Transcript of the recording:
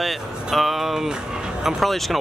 But I'm probably just gonna